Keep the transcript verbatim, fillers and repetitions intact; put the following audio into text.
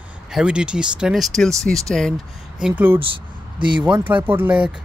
Heavy duty stainless steel C-stand, includes the one tripod leg.